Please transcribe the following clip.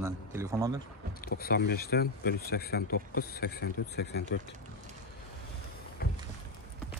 Telefon nomer? 95'ten 189 84 84.